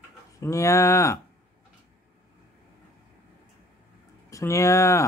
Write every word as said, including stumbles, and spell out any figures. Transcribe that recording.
순이야, 순이야.